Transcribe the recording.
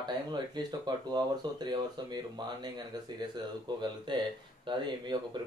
టైంలో అట్లీస్ట్ ఒక 2 hours 3 hours మీరు మార్నింగ్ కనుక సీరియస్గా చదువుకోగలిగితే అది మీ యొక్క.